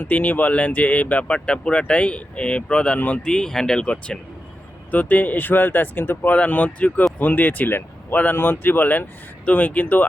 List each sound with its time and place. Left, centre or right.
0.0 s speech: left
3.3 s speech: centre; by 10.1 s left